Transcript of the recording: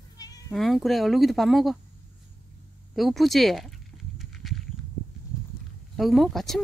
응, 그래. 얼룩이도 밥 먹어. 배고프지? 여기 먹어. 같이.